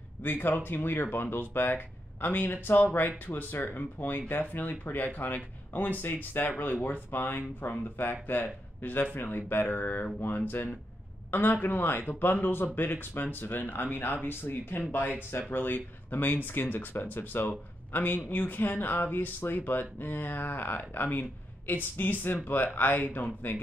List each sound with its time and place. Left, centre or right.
0.2 s speech: left